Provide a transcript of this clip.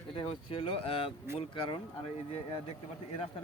এটা হচ্ছে হলো মূল কারণ। আর এই যে দেখতে পাচ্ছি এই রাস্তাটা।